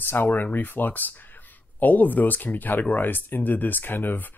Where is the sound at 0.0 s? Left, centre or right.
Left.